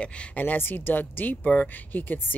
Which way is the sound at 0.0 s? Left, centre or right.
Left.